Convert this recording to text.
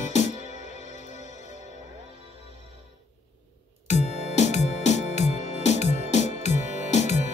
(no speech)